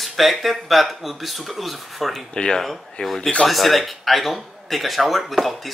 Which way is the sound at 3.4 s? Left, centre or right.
Centre.